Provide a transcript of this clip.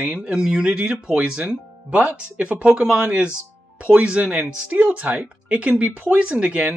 Immunity to poison, but if a Pokemon is poison and steel type, it can be poisoned again.